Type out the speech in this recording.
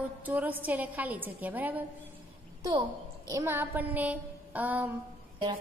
ચોરસ છે એટલે ખાલી જગ્યા, બરાબર? તો એમાં આપણને.